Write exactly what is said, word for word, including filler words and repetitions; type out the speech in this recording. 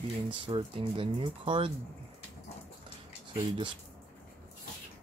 Be inserting the new card. So you just